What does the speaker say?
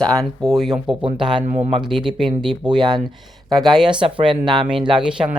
Saan po yung pupuntahan mo, magdidepende po yan. Kagaya sa friend namin, lagi siyang